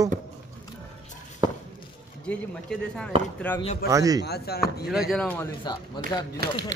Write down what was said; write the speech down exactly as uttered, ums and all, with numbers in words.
जी जी मस्जिद ऐसा तरावियां पर हाँ जी। नमाज़ सारा। चलो चलो मौलवी साहब, मौलवी साहब चलो।